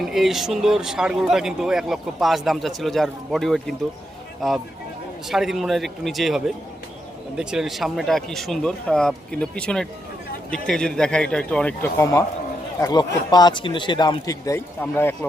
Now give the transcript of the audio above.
এই সুন্দর ষাঁড় গরুটা কিন্তু 1,05,000 দাম চাচ্ছিল, যার বডি ওয়েট কিন্তু 3.5 মনের একটু নিচেই হবে। দেখছিলেন সামনেটা কি সুন্দর, কিন্তু পিছনের দিক থেকে যদি দেখা এটা একটু অনেকটা কমা। 1,05,000 কিন্তু সে দাম ঠিক দেয়। আমরা 1।